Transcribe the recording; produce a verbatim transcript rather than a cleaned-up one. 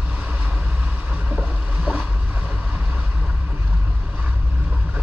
(no speech)